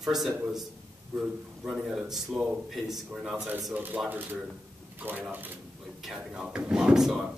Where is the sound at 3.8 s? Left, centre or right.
Right.